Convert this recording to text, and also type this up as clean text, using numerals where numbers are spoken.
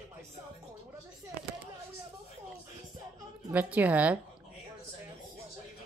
What you have?